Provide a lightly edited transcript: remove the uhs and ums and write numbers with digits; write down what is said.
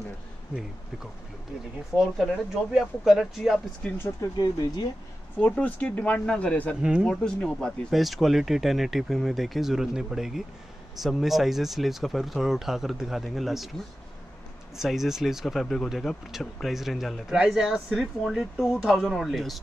नहीं, peacock blue. ये देखिए 4 कलर है, जो भी आपको कलर चाहिए आप स्क्रीनशॉट करके भेजिए। फोटोज की डिमांड ना करें सर, फोटोज नहीं हो पाती sir. Best quality 1080p में देखिए, ज़रूरत नहीं पड़ेगी। सब में साइजेस स्लीव्स का फैब्रिक थोड़ा उठा कर दिखा देंगे लास्ट में। साइजेस स्लीव्स का फैब्रिक हो जाएगा। प्राइस रेंज जान लेते हैं। प्राइस आएगा सिर्फ only 2000 only. Just.